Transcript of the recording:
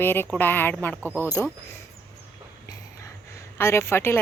ಬೇರೆ ಕೂಡ ಆ್ಯಡ್ ಮಾಡ್ಕೋಬೋದು. ಆದರೆ.